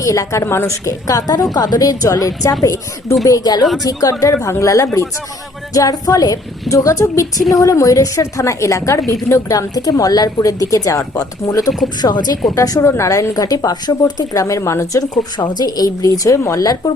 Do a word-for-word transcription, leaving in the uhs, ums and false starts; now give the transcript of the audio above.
এলাকার মানুষকে। কাতার ও কাদরের জলের চাপে ডুবে গেল ঝিকড্ডার ভাংলালা ব্রিজ, যার ফলে যোগাযোগ বিচ্ছিন্ন হলো ময়ূরেশ্বর থানা এলাকার বিভিন্ন গ্রাম থেকে মল্লারপুরের দিকে যাওয়ার পথ। মূলত খুব সহজেই কোটাসুর ও নারায়ণঘাটে পার্শ্ববর্তী গ্রামের মানুষজন খুব সহজেই এই ব্রিজ হয়ে মল্লারপুর।